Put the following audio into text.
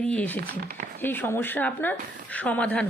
এসেছেন, এই সমস্যা আপনার সমাধান।